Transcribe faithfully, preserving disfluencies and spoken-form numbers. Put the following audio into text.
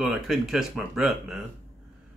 I couldn't catch my breath, man.